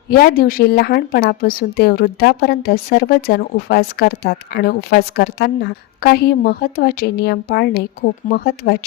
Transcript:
या दिवशी लहानपणापासून ते वृद्धापर्यंत सर्वजण उपवास करतात आणि उपवास करताना काही महत्त्वाचे नियम पाळणे खूप महत्त्वाचे.